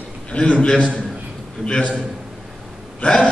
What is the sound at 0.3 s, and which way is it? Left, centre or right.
Speech, left.